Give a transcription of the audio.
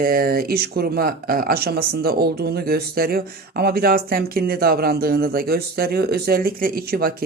İş kurma aşamasında olduğunu gösteriyor. Ama biraz temkinli davrandığını da gösteriyor. Özellikle iki vakit.